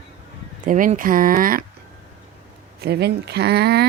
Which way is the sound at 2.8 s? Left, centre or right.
Right.